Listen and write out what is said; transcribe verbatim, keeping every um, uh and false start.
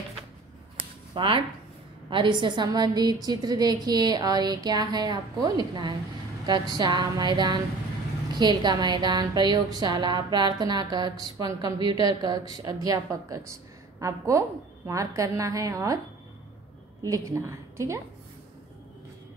पाठ और इससे संबंधित चित्र देखिए और ये क्या है आपको लिखना है। कक्षा, मैदान, खेल का मैदान, प्रयोगशाला, प्रार्थना कक्ष, कंप्यूटर कक्ष, अध्यापक कक्ष। आपको मार्क करना है और लिखना है, ठीक है।